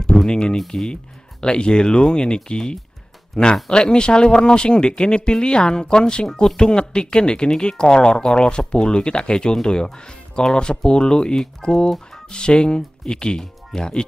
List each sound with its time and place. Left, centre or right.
0.3 s speech: left